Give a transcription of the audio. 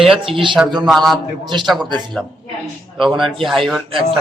চিকিৎসার জন্য আনার চেষ্টা করতেছিলাম, তখন আর কি হাইওয়ে একটা।